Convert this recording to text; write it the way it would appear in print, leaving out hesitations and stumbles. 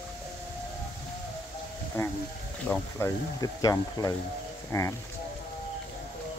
តាមដងផ្លូវរៀបចំផ្លូវស្អាត។